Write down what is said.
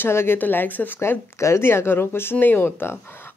अच्छा लगे तो लाइक सब्सक्राइब कर दिया करो, कुछ नहीं होता।